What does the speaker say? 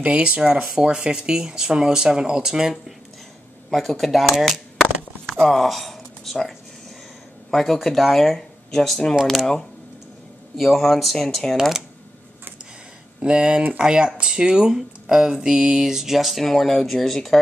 Base are out of 450. It's from 07 Ultimate. Michael Cuddyer. Oh, sorry. Michael Cuddyer, Justin Morneau, Johan Santana. Then I got two of these Justin Morneau jersey cards.